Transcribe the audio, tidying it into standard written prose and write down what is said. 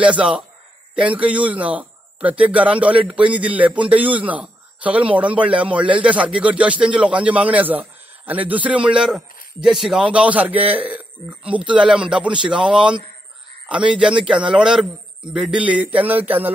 आसा तांकां यूज ना. प्रत्येक घरान टॉयलेट पयलीं दिल्ले पूण ते यूज ना, सगळे मोडोन पडले, मोडलेले ते सारके करचे अशें तेंचे लोकांची मागणी आसा. आनी दुसरी म्हणल्यार जे शिगांव गांव सारके मुक्त जाल्या म्हणटा, पूण शिगांव गांवान आमी जेन्ना कॅनलवाड्यार भेट दिल्ली तेन्ना कॅनल.